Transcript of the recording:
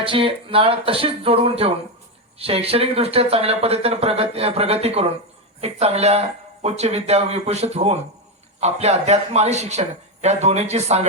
नाळ तशीच जोडून ठेवून शैक्षणिकदृष्ट्या चांगल्या पद्धतीने प्रगती प्रगती करून एक चांगल्या उच्च विद्या विभूषित होऊन आपले अध्यात्म आणि शिक्षण या दोन्हीची सांगड.